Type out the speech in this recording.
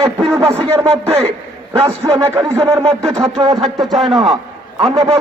পিলু passing এর মধ্যে, রাষ্ট্রীয় মেকানিজমের মধ্যে ছাত্ররা থাকতে চায় না। আমরা।